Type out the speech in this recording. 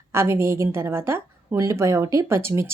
అవి వేగిన తర్వాత ఉల్లిపాయ ఒకటి, పచ్చిమిర్చి.